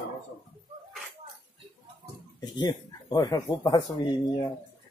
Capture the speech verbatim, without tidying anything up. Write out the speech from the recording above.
Iki ora kupas wingi ya.